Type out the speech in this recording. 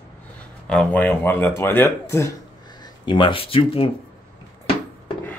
Ah, voyons voir la toilette. Il marche-tu pour?